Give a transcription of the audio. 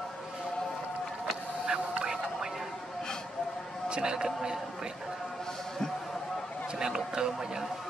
Channel គិតមិនពេល Channel លោកតើមកយ៉ាង។